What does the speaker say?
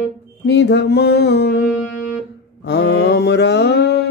Nida মা আমরা।